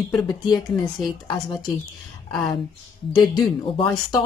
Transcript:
Dieper betekenis het as wat jy dit doen op baie.